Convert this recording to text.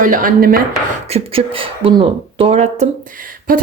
Böyle anneme küp küp bunu doğrattım.